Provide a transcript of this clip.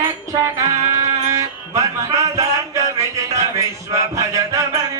రక్షక. మన్మథాంగ విజిత విశ్వ భజత.